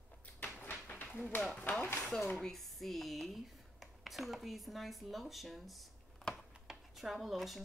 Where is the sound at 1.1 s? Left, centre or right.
Left.